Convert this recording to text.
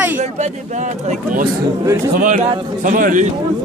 Ils veulent pas débattre avec nous. Ça va aller.